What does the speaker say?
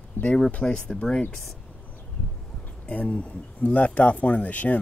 They replaced the brakes and left off one of the shims.